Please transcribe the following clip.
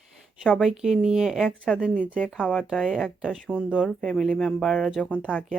সবাইকে নিয়ে এক ছাদের নিচে খাওয়াটাই একটা সুন্দর, ফ্যামিলি মেম্বাররা যখন থাকে।